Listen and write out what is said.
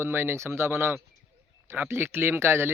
महिन्यांनी समजा म्हणा आपली क्लेम काय झाली.